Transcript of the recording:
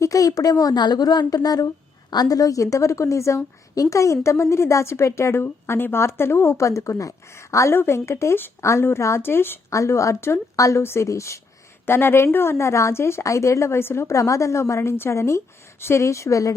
ఇక ఇప్పుడేమో నలుగురు అంటున్నారు. అందులో ఎంతవరకు నిజం, ఇంకా ఎంతమందిని దాచిపెట్టాడు అనే వార్తలు ఊపందుకున్నాయి. అల్లు వెంకటేష్, అల్లు రాజేష్, అల్లు అర్జున్, అల్లు శిరీష్. తన రెండో అన్న రాజేష్ 5 ఏళ్ల వయసులో ప్రమాదంలో మరణించాడని శిరీష్ వెల్లడించారు.